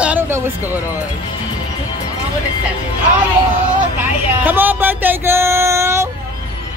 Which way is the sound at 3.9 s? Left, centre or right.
Centre.